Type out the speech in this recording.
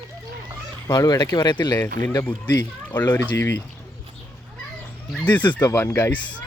മാളു ഇടയ്ക്ക് പറയത്തില്ലേ നിന്റെ ബുദ്ധി ഉള്ള ഒരു ജീവി. This is the one guys.